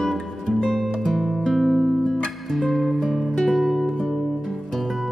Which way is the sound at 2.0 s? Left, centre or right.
Left.